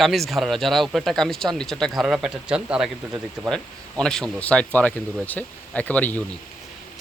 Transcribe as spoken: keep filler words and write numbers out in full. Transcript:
কামিজ ঘাড়ারা, যারা উপরেরটা কামিজ চান, নিচেরটা ঘাড়ারা প্যাটার্ন চান, তারা কিন্তু এটা দেখতে পারেন। অনেক সুন্দর সাইড পাড়া কিন্তু রয়েছে, একেবারে ইউনিক।